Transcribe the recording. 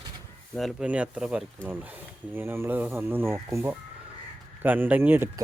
എന്തായാലും ഇപ്പോൾ ഇനി അത്ര പറിക്കണുള്ളൂ. ഇനി നമ്മൾ വന്ന് നോക്കുമ്പോൾ കണ്ടെങ്കി എടുക്കാം.